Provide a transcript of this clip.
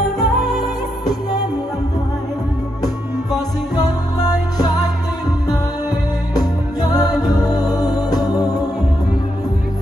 Đây xin em lòng thành và xin cất lấy trái tim này nhớ nhung.